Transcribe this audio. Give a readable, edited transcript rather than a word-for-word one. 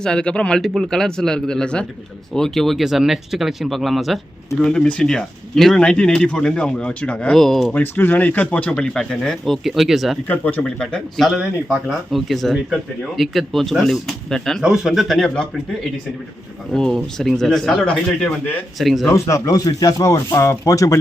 அதுக்கப்புறம் மல்டிபிள் கலர்ஸில் இருக்குது இல்லை sir? Okay sir, next collection பார்க்கலாமா சார்? இது வந்து மிஸ் இந்தியா. இது 1984லேருந்து அவங்க வச்சிருக்காங்க. ஓ ஓ ஒரு எக்ஸ்க்ளூசிவான ikat Pochampalli pattern. Okay okay sir. Ikat Pochampalli pattern சேலையில நீங்க பார்க்கலாம். Okay sir. உங்களுக்கு இக்கத் தெரியும். இக்கத் போச்சம்பள்ளி பேட்டர்ன். பிளவுஸ் வந்து தனியா black print 80 centimetre கொடுத்துருக்காங்க. ஓ, சரிங்க சார். இல்ல, சேலோட ஹைலைட்டே வந்து சரிங்க சார். பிளவுஸ் தான். பிளவுஸ் வித்தியாசமா ஒரு போச்சம்பள்ளி.